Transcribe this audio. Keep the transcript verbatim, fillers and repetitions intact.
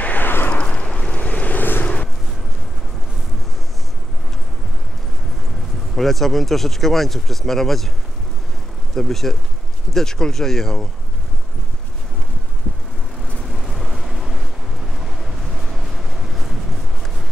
Polecałbym troszeczkę łańcuch przesmarować, to by się deczko lżej jechało.